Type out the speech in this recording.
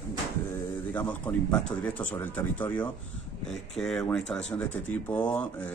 Digamos, con impacto directo sobre el territorio, es que una instalación de este tipo